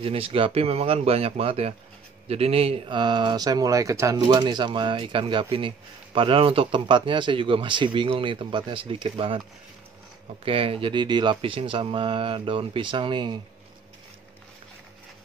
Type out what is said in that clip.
Jenis gapi memang kan banyak banget ya. Jadi nih saya mulai kecanduan nih sama ikan gapi nih. Padahal untuk tempatnya saya juga masih bingung nih, tempatnya sedikit banget. Oke, jadi dilapisin sama daun pisang nih.